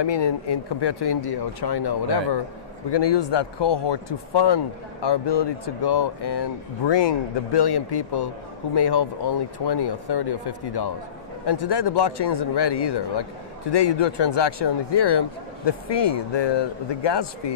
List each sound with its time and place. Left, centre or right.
0.0 s a man's voice: left